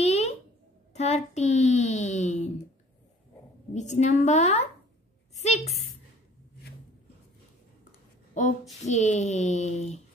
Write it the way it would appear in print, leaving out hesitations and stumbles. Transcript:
13. Which number? 6. Okay.